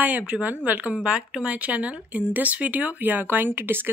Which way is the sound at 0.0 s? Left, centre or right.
Right.